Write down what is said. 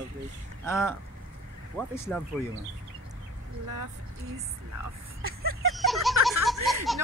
Okay. What is love for you, ma'am? Love is love.